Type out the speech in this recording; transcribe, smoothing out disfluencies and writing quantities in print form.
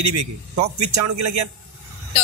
එකේ. ටොක් විත් චානු කියලා කියන්නේ.